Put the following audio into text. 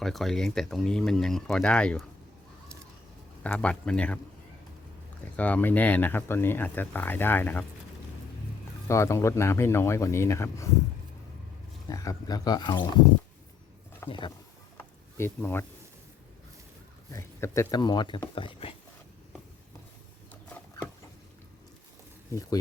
ค่อยๆเลี้ยงแต่ตรงนี้มันยังพอได้อยู่ ตาบัตรมันเนี่ยครับ แต่ก็ไม่แน่นะครับตอนนี้อาจจะตายได้นะครับ ก็ต้องรดน้ำให้น้อยกว่านี้นะครับ แล้วก็เอา นี่ครับ peat moss สเตตมอสครับใส่ไป นี่คุย